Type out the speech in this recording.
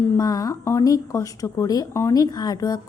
মা অনেক কষ্ট করে অনেক হার্ডওয়ার্ক।